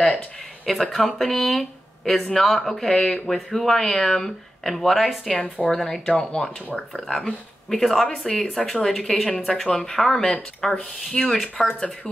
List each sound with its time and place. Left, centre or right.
0.7 s speech: centre
5.4 s a woman's voice: left
5.8 s speech: centre
6.1 s a woman's voice: left
6.7 s speech: centre
11.2 s a woman's voice: left